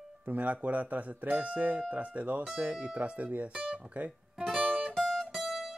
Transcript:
Primera cuerda traste 13, traste 12 y traste 10, ¿ok?